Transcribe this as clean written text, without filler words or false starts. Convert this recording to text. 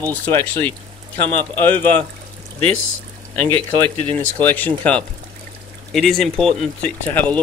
To actually come up over this and get collected in this collection cup. It is important to have a look.